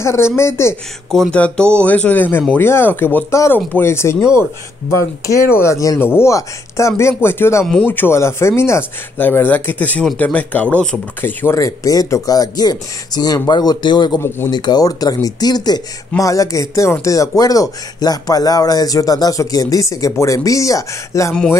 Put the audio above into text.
Arremete contra todos esos desmemoriados que votaron por el señor banquero Daniel Noboa. También cuestiona mucho a las féminas. La verdad que este sí es un tema escabroso porque yo respeto a cada quien. Sin embargo, tengo que como comunicador transmitirte, más allá que esté o no esté de acuerdo, las palabras del señor Tandazo, quien dice que por envidia las mujeres